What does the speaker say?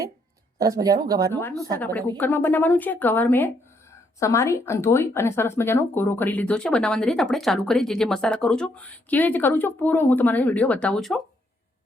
સરસ મજાનું ગવારનું શાક આપણે કુકરમાં બનાવવાનું છે. ગવાર મેં સમારી અને ધોઈ અને સરસ મજાનો કોરો કરી લીધો છે. બનાવવાની રીત આપણે ચાલુ કરીએ. જે જે મસાલા કરું છું, કેવી રીતે કરું છું, પૂરો હું તમારે વિડીયો બતાવું છું.